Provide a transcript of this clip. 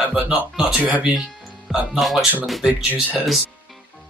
But not too heavy, not like some of the big juice hitters.